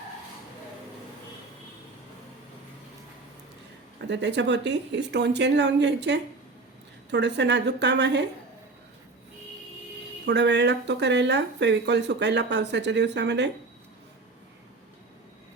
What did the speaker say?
आता त्याच्याभोवती ही stone chain लावून घ्यायची. थोडंसं नाजूक काम आहे, थोडा वेळ लागतो करायला, फेविकॉल सुकायला पावसाच्या दिवसामध्ये.